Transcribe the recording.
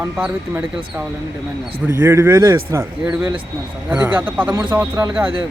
On par with medicals కావాలని demand చేస్తాం. ఇప్పుడు 7,000 ఇస్తున్నారు. 7,000 ఇస్తున్నారు సార్. అది గత 13 సంవత్సరాలుగా అదే.